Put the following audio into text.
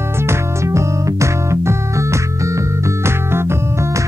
(no speech)